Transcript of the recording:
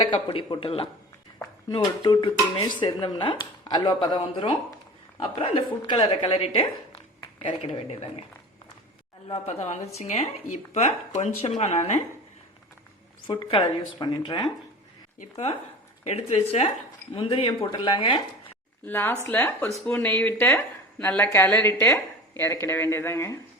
ஏலக்காய் பொடி போட்டுடலாம். இன்னும் ஒரு 2 to 3 minutes இருந்தோம்னா அல்வா பதம் வந்துடும். அப்புறம் அந்த ஃபுட் கலரை கிளறிட்டு இறக்கிட வேண்டியதாங்க. அல்வா பதம் வந்துருச்சுங்க. இப்போ கொஞ்சமாக நான் food colour use பண்ணிடுறேன். இப்போ எடுத்து வச்ச முந்திரியை போட்டுடலாங்க. லாஸ்ட்டில் ஒரு ஸ்பூன் நெய் விட்டு நல்லா கிளறிட்டு இறக்கிட வேண்டியதாங்க.